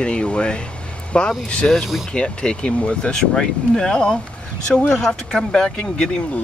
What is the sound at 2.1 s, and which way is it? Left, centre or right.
Speech, centre.